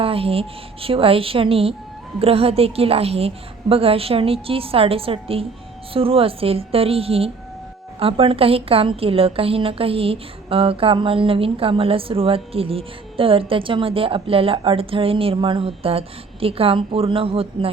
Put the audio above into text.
आहे. शिवाय शनी ग्रह देखील आहे. बघा, शनीची साडेसाती सुरू असेल तरीही आपण काही काम केलं, काही ना काही कामाला, नवीन कामाला सुरुवात केली तर त्याच्यामध्ये आपल्याला अडथळे निर्माण होतात, ते काम पूर्ण होत नाही.